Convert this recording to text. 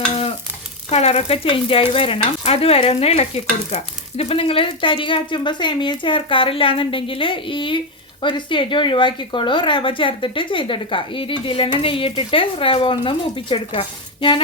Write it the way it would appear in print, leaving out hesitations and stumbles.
കളറൊക്കെ ചേഞ്ചായി വരണം. അതുവരെ ഒന്ന് ഇളക്കി കൊടുക്കുക. ഇതിപ്പോൾ നിങ്ങൾ തരി കാച്ചുമ്പോൾ സേമിയ ചേർക്കാറില്ല എന്നുണ്ടെങ്കിൽ ഈ ഒരു സ്റ്റേജ് ഒഴിവാക്കിക്കോളൂ. റവ ചേർത്തിട്ട് ചെയ്തെടുക്കുക. ഈ രീതിയിൽ തന്നെ നെയ്യിട്ടിട്ട് റവ ഒന്ന് മൂപ്പിച്ചെടുക്കുക. ഞാൻ